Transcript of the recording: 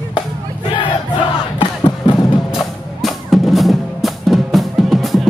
Damn time!